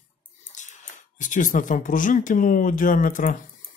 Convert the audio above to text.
Естественно, там пружинки нового диаметра.